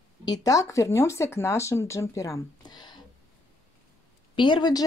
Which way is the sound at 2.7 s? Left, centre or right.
Left.